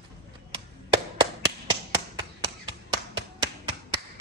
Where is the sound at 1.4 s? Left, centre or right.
Centre.